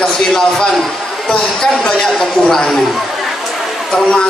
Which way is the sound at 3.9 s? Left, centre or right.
Left.